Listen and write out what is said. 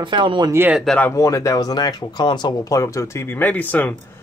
Found one yet that I wanted that was an actual console will plug up to a TV. Maybe soon.